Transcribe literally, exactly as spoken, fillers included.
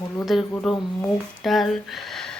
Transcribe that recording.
হলুদের গুঁড়ো, মুগ ডাল।